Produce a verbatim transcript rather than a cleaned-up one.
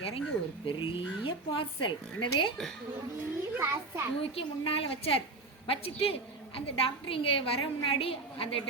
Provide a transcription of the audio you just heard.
இறங்கி ஒரு பெரிய பார்சல், என்னது, தூக்கி முன்னால வச்சார். வச்சுட்டு அந்த டாக்டர் இங்கே வர முன்னாடி அந்த.